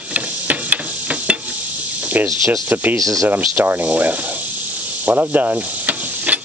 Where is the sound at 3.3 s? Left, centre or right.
Right.